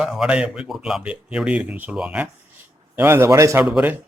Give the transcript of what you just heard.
வடையை போய் கொடுக்கலாம், அப்படியே எப்படி இருக்குன்னு சொல்லுவாங்க. ஏன் இந்த வடையை சாப்பிட்டு பாரு.